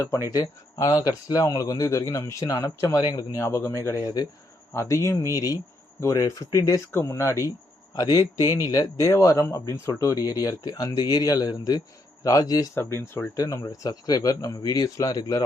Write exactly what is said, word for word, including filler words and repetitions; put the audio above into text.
பண்ணிவிட்டு, ஆனால் கடைசியில் அவங்களுக்கு வந்து இது வரைக்கும் நான் மிஷின் அனுப்பிச்ச மாதிரி எங்களுக்கு ஞாபகமே கிடையாது. அதையும் மீறி ஒரு ஃபிஃப்டீன் டேஸ்க்கு முன்னாடி அதே தேனியில் தேவாரம் அப்படின்னு சொல்லிட்டு ஒரு ஏரியா இருக்குது. அந்த ஏரியாவிலேருந்து ராஜேஷ் அப்படின்னு சொல்லிட்டு நம்மளோட சப்ஸ்கிரைபர் நம்ம வீடியோஸ்லாம் ரெகுலராக.